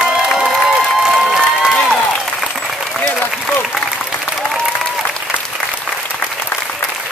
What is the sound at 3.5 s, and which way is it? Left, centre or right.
Applause, left.